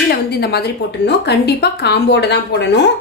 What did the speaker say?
கீழே வந்து இந்த மாதிரி போட்டுடணும். கண்டிப்பாக காம்போட தான் போடணும்.